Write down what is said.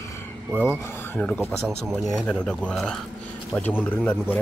Well, ini udah gue pasang semuanya ya, dan udah gue maju mundurin dan gue.